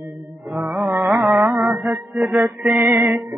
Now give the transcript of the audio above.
हाँ हसरतें।